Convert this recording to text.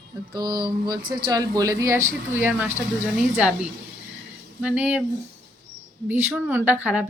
তো বলছে চল বলে দিয়ে আসি, তুই আর মাস্টার দুজনেই যাবি। মানে ভীষণ মনটা খারাপ।